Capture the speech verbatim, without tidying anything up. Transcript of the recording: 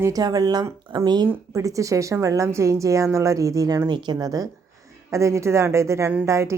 എന്നിട്ട് ആ വെള്ളം മീൻ പിടിച്ച ശേഷം വെള്ളം ചേഞ്ച് ചെയ്യാമെന്നുള്ള രീതിയിലാണ് നിൽക്കുന്നത്. അത് കഴിഞ്ഞിട്ട് ഇതാണ്ട് ഇത് രണ്ടായിട്ട്.